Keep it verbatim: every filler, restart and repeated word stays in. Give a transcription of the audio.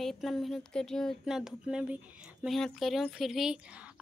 इतना मेहनत कर रही हूँ, इतना धूप में भी मेहनत कर रही हूँ, फिर भी।